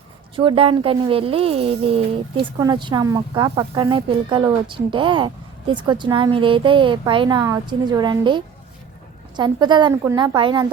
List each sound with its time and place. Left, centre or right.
0.3 s speech: centre